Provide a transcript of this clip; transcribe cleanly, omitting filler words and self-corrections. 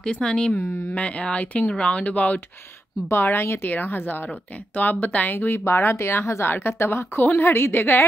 Pakistani मैं I think round about 12 या 13 हज़ार होते हैं। तो आप बताएं कि 12-13 हज़ार का तवा कौन खरीदेगा?